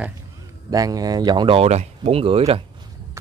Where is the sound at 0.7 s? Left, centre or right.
Centre.